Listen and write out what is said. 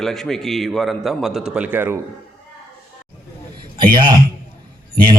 లక్ష్మికి వారంతా మద్దతు పలికారు. అయ్యా, నేను.